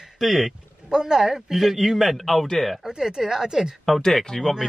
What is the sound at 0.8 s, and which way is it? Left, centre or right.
A man's voice, right.